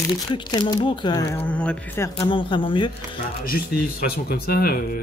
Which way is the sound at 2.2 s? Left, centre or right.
Centre.